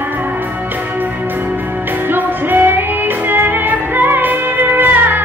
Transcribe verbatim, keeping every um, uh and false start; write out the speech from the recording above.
Don't take that airplane ride.